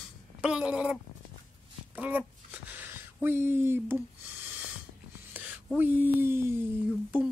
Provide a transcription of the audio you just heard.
Wee boom. Wee boom.